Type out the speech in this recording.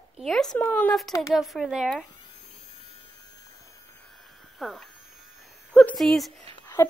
You're small enough to go through there. Oh. Whoopsies. I